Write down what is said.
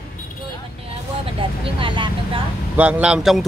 Người mình quê Bình Định nhưng mà làm trong đó. Vâng, làm trong.